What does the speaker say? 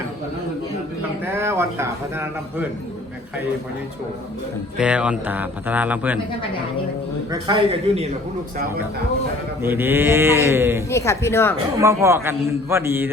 ตั้งแต่วันตาพัฒนาลำเพิ่นแม่ไข่พอยังโชว์ ตั้งแต่ออนตาพัฒนาลำเพิ่น แม่ไข่กับยูนี่แหละผู้ลูกสาววันตาพัฒนาลำเพิ่น นี่ดิ นี่ค่ะพี่น้อง มาพอกันพอดี